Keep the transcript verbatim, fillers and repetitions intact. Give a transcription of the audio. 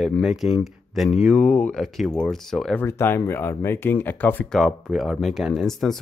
Making the new uh, keyword. So every time we are making a coffee cup, we are making an instance.